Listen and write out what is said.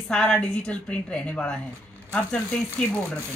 सारा digital print रहने वाला है। अब चलते हैं इसके बॉर्डर पे।